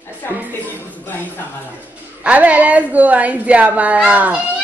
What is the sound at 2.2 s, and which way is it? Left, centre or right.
A woman's voice, centre.